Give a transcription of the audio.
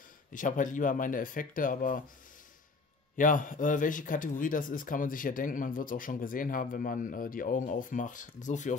Ich habe halt lieber meine Effekte, aber ja, welche Kategorie das ist, kann man sich ja denken. Man wird es auch schon gesehen haben, wenn man die Augen aufmacht. So viel auf.